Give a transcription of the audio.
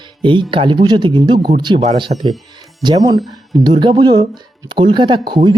এই কালী পুজোতে কিন্তু ঘুরছি বারাসাতে। যেমন দুর্গাপুজো কলকাতা খুবই।